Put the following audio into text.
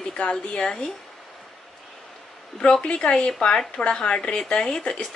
निकाल दिया है। ब्रोकली का ये पार्ट थोड़ा हार्ड रहता है, तो इस